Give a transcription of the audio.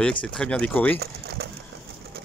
Voyez que c'est très bien décoré.